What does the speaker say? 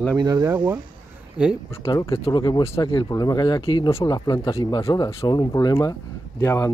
Láminas de agua, pues claro que esto es lo que muestra que el problema que hay aquí no son las plantas invasoras, son un problema de abandono.